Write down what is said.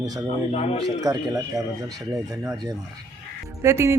सगळे मिळून सत्कार केला, त्याबद्दल सगळे धन्यवाद. जय महाराष्ट्र. प्रतिनिधी.